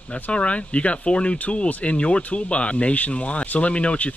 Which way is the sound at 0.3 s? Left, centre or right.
Left.